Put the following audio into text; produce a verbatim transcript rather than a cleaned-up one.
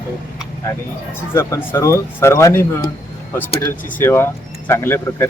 आणि अशीच आपण सर्व सर्वांनी मिळून हॉस्पिटलची सेवा चांगल्या प्रकारे.